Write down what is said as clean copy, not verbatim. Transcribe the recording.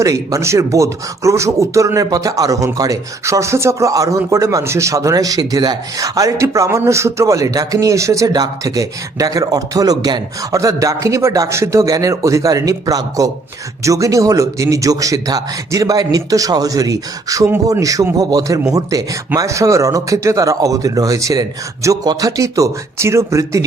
ধরেই মানুষের বোধ ক্রমশ উত্তরণের পথে আরোহণ করে, ষষ্ঠচক্র আরোহণ করে মানুষের সাধনায় সিদ্ধি দেয়। আর একটি প্রামাণ্য সূত্র বলে ডাকিনী এসেছে ডাক থেকে। ডাকের অর্থ হলো জ্ঞান, অর্থাৎ ডাকিনী বা ডাকসিদ্ধ জ্ঞানের অধিকারিণী প্রাজ্ঞ। যোগিনী হলো যিনি যোগসিদ্ধা, যিনি মায়ের নিত্য সহচরী। শুম্ভ নিশুম্ভ বধের মুহূর্তে মায়ের সঙ্গে রণক্ষেত্রে তারা অবতীর্ণ হয়েছিলেন। যোগ কথাটি তো চিরবৃত্তি।